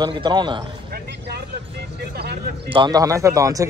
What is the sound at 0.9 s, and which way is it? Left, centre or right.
Speech, right.